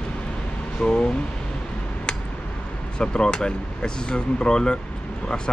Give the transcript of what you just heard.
Itong sa throttle. Kasi sa controller, sa